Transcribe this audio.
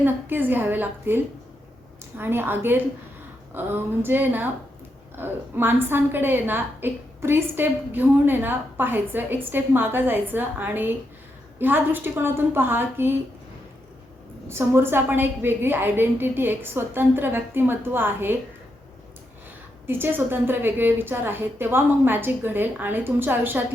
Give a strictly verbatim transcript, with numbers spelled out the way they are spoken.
नक्कीच घ्यावे लागतील. आणि अगेन म्हणजे ना, माणसांकडे ना एक प्री स्टेप घेऊन आहे ना पाहायचं, एक स्टेप मागं जायचं आणि ह्या दृष्टिकोनातून पहा की समोरचा आपण एक वेगळी आयडेंटिटी, एक स्वतंत्र व्यक्तिमत्व आहे, तिचे स्वतंत्र वेगळे विचार आहेत, तेव्हा मग मॅजिक घडेल आणि तुमच्या आयुष्यात.